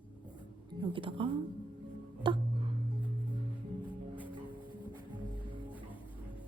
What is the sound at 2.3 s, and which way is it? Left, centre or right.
Music, centre.